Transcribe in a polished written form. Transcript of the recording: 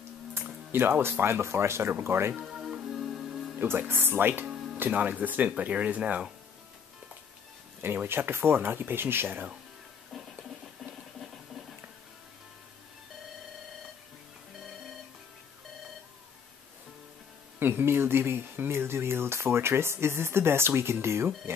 You know, I was fine before I started recording. It was like slight to non-existent, but here it is now. Anyway, Chapter 4, Nocupation Shadow. Mildewy, mildewy old fortress, is this the best we can do?